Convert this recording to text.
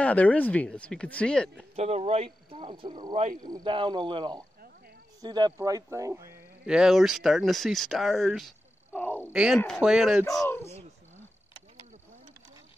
There is Venus. We can see it. To the right, down to the right, and down a little. Okay. See that bright thing? Yeah, we're starting to see stars. Oh, and planets.